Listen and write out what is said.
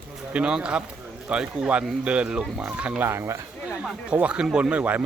พี่น้องครับต่อยกูวันเดินลงมาข้างล่างแล้ว เพราะว่าขึ้นบนไม่ไหว。